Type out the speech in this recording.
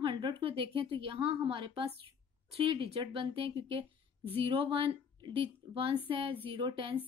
100 को देखें तो यहाँ हमारे पास 3 डिजिट बनते हैं क्योंकि 0 1 वंस है, 0 टेंस।